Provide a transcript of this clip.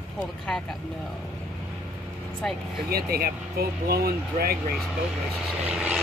Pull the kayak up. No. It's like... But yet they have full-blown drag race, boat races.